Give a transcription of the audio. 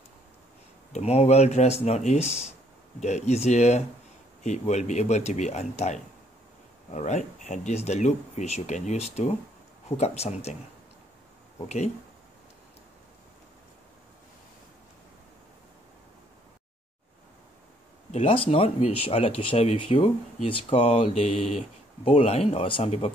The more well-dressed knot is, the easier it will be able to be untied. Alright, and this is the loop which you can use to hook up something. Okay. The last knot which I'd like to share with you is called the bowline, or some people